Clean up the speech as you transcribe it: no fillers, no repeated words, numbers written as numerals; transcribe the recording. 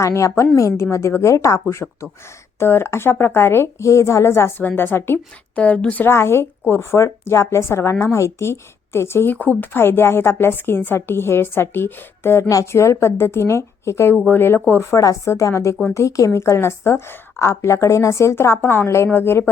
आणि आपण मेहंदीमध्ये वगैरे टाकू शकतो. तर अशा प्रकारे हे झालं जास्वंदासाठी. तर दुसरं आहे कोरफड, जे आपल्या सर्वांना माहिती, त्याचेही खूप फायदे आहेत आपल्या स्किनसाठी, हेअरसाठी. तर नॅचरल पद्धतीने हे काही उगवलेलं कोरफड असतं, त्यामध्ये कोणतंही केमिकल नसतं. आपल्याकडे नसेल तर आपण ऑनलाईन वगैरे.